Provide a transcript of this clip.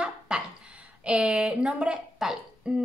Tal, nombre tal.